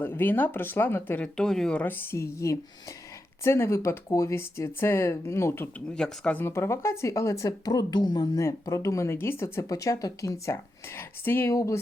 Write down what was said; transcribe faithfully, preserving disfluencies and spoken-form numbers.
Війна прийшла на територію Росії. Це не випадковість, це, ну, тут, як сказано, провокації, але це продумане, продумане дійство, це початок кінця. З цієї області.